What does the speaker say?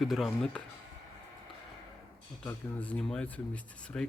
Підрамник. Отак він знімається вместе з рейкою.